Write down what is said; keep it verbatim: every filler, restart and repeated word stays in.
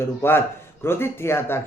ઉપર ક્રોધિત થયા હતા.